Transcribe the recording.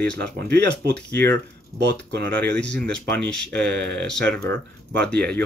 This last one. You just put here bot con horario. This is in the Spanish server, but yeah, you